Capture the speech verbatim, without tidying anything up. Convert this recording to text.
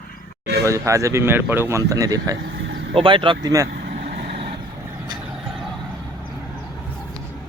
એટલે બાજુ આજે બી મેળ પડે એવું મન તો નહીં દેખાય. ઓ ભાઈ, ટ્રક ધીમે.